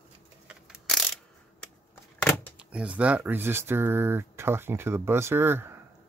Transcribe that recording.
Is that resistor talking to the buzzer?